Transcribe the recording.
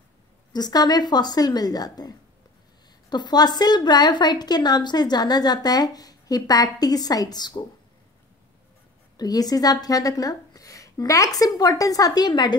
जिसका हमें फॉसिल मिल जाता है। तो फॉसिल ब्रायोफाइट के नाम से जाना जाता है हिपैटिसाइट्स को। तो ये चीज आप ध्यान रखना। नेक्स्ट इंपॉर्टेंस आती है मेडिसिन।